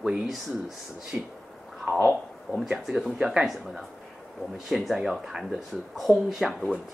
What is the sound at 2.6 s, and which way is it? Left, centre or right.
Speech, centre.